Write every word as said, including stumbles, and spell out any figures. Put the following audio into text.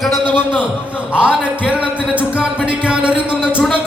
കടന്നു വന്ന് ആന കേരളത്തിന് ചുക്കാൻ പിടിക്കാൻ ഒരുങ്ങുന്ന ചുണ.